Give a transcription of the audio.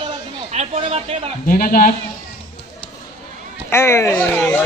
দেখা যাক। এই।